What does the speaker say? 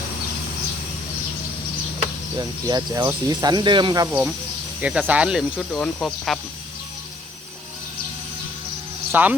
เครื่องเกียร์แจ๋วสีสันเดิมครับผม เอกสารเหล่มชุดโอนครบครับ